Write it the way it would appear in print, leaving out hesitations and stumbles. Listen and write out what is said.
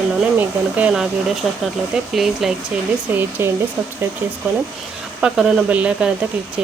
మీకు కనుక నా వీడియోస్ నచ్చినట్లయితే ప్లీజ్ లైక్ చేయండి, షేర్ చేయండి, సబ్స్క్రైబ్ చేసుకొని పక్కన ఉన్న బెల్ ఐకాన్ అయితే క్లిక్ చేయండి.